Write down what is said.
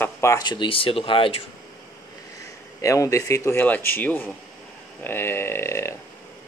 Parte do IC do rádio é um defeito relativo.